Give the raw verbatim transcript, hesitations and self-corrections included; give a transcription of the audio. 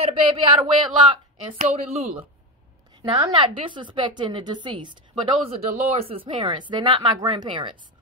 Had a baby out of wedlock, and so did Lula. Now, I'm not disrespecting the deceased, but those are Dolores' parents. They're not my grandparents.